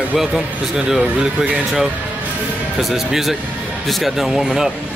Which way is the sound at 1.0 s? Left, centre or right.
Right.